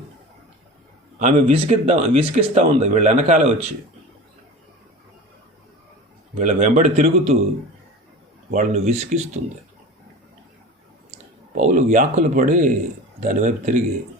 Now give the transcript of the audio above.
ఆమె విసిగిస్తూ ఉంది. వీళ్ళ వెనకాల వచ్చి వీళ్ళ వెంబడి తిరుగుతూ వాళ్ళని విసిగిస్తుంది. పౌలు వ్యాకుల పడి దాని వైపు తిరిగి.